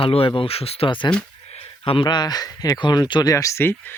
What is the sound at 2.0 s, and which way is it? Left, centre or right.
Speech, left.